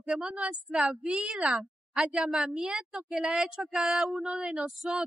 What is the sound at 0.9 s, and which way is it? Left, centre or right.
Speech, right.